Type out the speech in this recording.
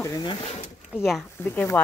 It in there? Yeah, we can wash.